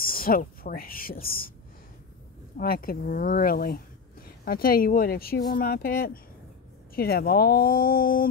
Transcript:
So precious. I could really, I tell you what, if she were my pet, she'd have all